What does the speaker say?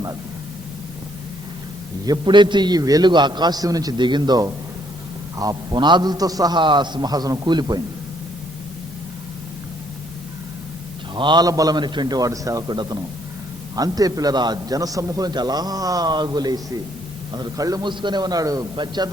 ఉన్నాడు. ఎప్పుడైతే ఈ వెలుగు ఆకాశం నుంచి దిగిందో ఆ పునాదులతో సహా సింహాసనం కూలిపోయింది. చాలా బలమైనటువంటి వాడు సేవకుడు అతను. అంతే పిల్లరా, జన సమూహం నుంచి అలాగులేసి అతడు కళ్ళు మూసుకునే ఉన్నాడు. పశ్చాత్తాప.